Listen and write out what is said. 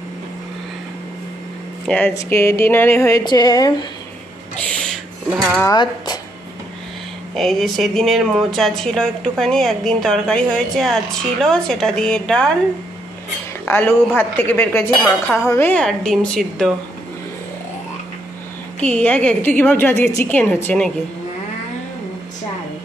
আজকে ডিনারে হয়েছে ভাত, এই যে সেদিনের মোচা ছিল একটুখানি, একদিন তরকারি হয়েছে আর ছিল, সেটা দিয়ে ডাল, আলু ভাত থেকে বের করেছি মাখা হবে, আর ডিম সিদ্ধ। কি এক এক তুই কি ভাবছিস আজকে চিকেন হচ্ছে নাকি?